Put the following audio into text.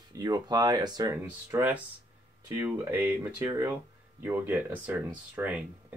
You apply a certain stress to a material, you will get a certain strain.